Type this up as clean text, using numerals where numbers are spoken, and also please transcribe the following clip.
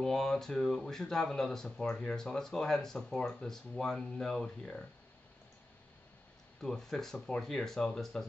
We should have another support here. So let's go ahead and support this one node here. Do a fixed support here so this doesn't.